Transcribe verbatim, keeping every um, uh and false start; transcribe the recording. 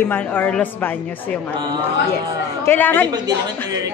Or Los Baños yung ano. Yes. Kailangan Pwede pag Diliman.